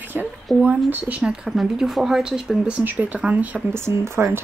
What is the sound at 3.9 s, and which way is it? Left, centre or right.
Speech, right.